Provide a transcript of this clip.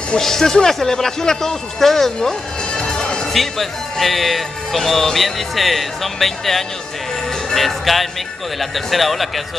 Pues es una celebración a todos ustedes, ¿no? Sí, pues como bien dice, son 20 años de ska en México, de la tercera ola, que eso.